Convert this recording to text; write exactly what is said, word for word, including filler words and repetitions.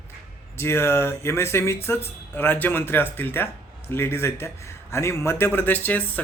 G M S M ईचंच राज्यमंत्री असतील, त्या लेडीज आहेत त्या. आणि मध्य प्रदेशचे.